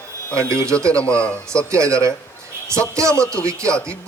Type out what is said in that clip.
And ಇವ್ರ ಜೊತೆ ನಮ್ಮ ಸತ್ಯ ಇದ್ದಾರೆ. ಸತ್ಯ ಮತ್ತು ವಿಖ್ಯಾತ್ ಇಬ್ಬರು.